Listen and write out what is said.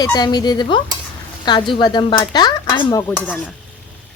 এতে আমি দিয়ে দেবো কাজু বাদাম বাটা আর মগজদানা।